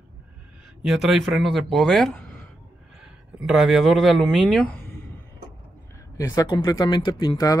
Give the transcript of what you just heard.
Ya trae frenos de poder, radiador de aluminio. Está completamente pintada.